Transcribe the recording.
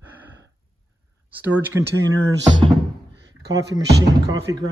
Storage containers, coffee machine, coffee grinder.